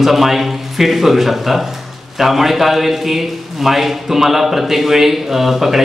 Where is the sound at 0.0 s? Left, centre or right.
Centre.